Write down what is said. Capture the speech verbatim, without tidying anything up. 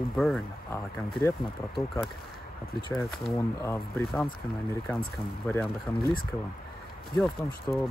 Burn, а конкретно про то, как отличается он в британском и американском вариантах английского. Дело в том, что